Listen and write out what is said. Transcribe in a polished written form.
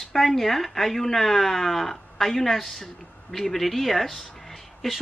España hay unas librerías. Es